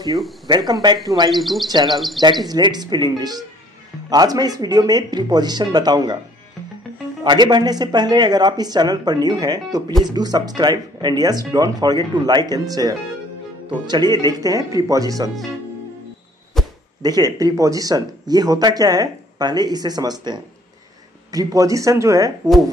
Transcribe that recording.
You welcome back to my YouTube channel that is Let's Feel English. आज मैं इस video में preposition बताऊंगा। आगे बढ़ने से पहले अगर आप इस चैनल पर न्यू हैं तो please do subscribe and yes, don't forget to like and share. तो चलिए देखते हैं प्रीपोजिशंस। देखिए, प्रीपोजिशन ये होता क्या है, पहले इसे समझते हैं। प्रीपोजिशन जो है वो